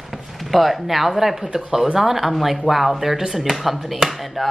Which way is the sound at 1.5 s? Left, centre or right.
Right.